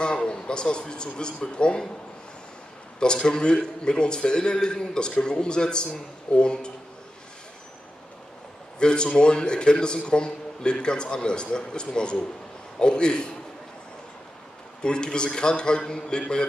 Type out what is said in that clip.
Das, was wir zu wissen bekommen, das können wir mit uns verinnerlichen, das können wir umsetzen und wer zu neuen Erkenntnissen kommt, lebt ganz anders, ne? Ist nun mal so. Auch ich. Durch gewisse Krankheiten lebt man ja.